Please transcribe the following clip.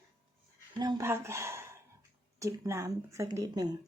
นั่งพัก จิบน้ำสักนิดหนึ่ง